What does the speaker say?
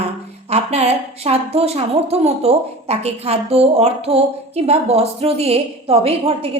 আপনার সাধ্য সামর্থ্য মতো তাকে খাদ্য, অর্থ কিংবা বস্ত্র দিয়ে তবেই ঘর থেকে।